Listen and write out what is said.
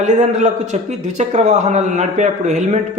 తల్లిదండ్రులకు చెప్పి ద్విచక్ర వాహనాలు నడిపేటప్పుడు హెల్మెట్.